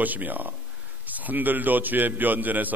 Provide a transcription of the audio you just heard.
것이며 산들도 주의 면전에서.